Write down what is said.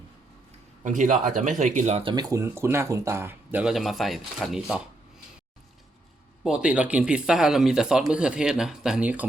บางทีเราอาจจะไม่เคยกินเราอาจจะไม่คุ้นหน้าคุ้นตา เดี๋ยวเราจะมาใส่ผัดนี้ต่อ ปกติเรากินพิซซ่าเรามีแต่ซอสมะเขือเทศนะ แต่อันนี้เขา